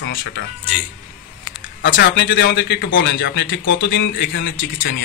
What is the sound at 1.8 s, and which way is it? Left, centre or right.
A man's voice, left.